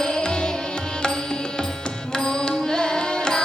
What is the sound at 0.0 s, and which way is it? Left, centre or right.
Music, left.